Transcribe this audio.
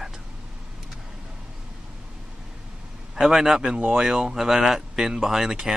Have I not been loyal? Have I not been behind the camera?